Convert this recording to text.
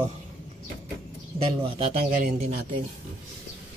Dalawa, tatanggalin din natin.